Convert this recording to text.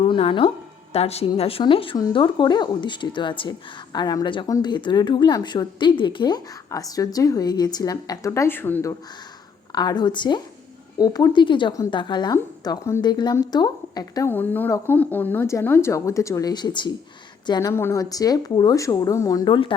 নানক তার সিংহাসনে সুন্দর করে অধিষ্ঠিত আছে। আর আমরা যখন ভেতরে ঢুকলাম, সত্যিই দেখে আশ্চর্যই হয়ে গিয়েছিলাম, এতটাই সুন্দর। আর হচ্ছে ওপর দিকে যখন তাকালাম তখন দেখলাম তো একটা অন্য রকম, অন্য যেন জগতে চলে এসেছি, যেন মনে হচ্ছে পুরো সৌরমণ্ডলটা।